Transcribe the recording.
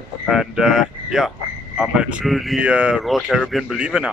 And yeah, I'm a truly Royal Caribbean believer now.